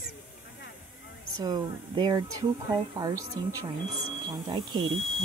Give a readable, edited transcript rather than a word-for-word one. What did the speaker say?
So there are two coal-fired steam trains, Klondike Katie.